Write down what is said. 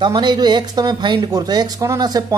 ତା ମାନେ ଏଇ ଯେଉଁ ଏକ୍ସ ତମେ ଫାଇଣ୍ଡ କରୁଛ, ଏକ୍ସ କ'ଣ ନା ସେ।